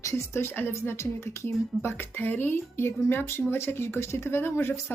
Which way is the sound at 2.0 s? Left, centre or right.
Left.